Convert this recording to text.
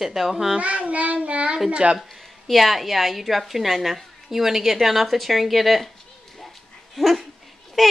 It though, huh? Good job. Yeah, you dropped your nana. You want to get down off the chair and get it?